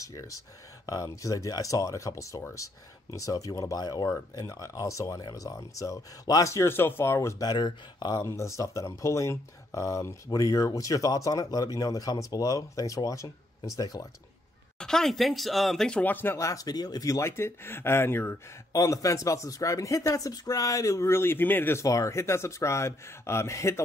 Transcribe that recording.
Year's, because I saw it at a couple stores. And so if you want to buy it, and also on Amazon. So last year so far was better, the stuff that I'm pulling. What's your thoughts on it? Let me know in the comments below. Thanks for watching and stay collecting. Hi, thanks for watching that last video. If you liked it and you're on the fence about subscribing, hit that subscribe. It really, if you made it this far, hit that subscribe, hit the